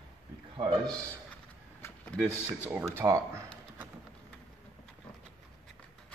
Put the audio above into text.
Because this sits over top.